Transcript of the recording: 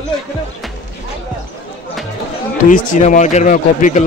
तो इस चीना मार्केट में कॉपी।